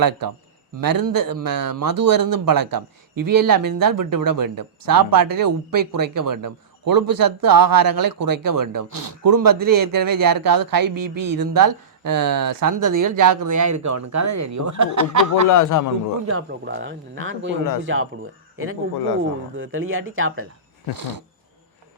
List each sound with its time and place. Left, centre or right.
0.0 s speech: right
15.4 s a man's voice: left
16.5 s speech: right
20.9 s a sound: right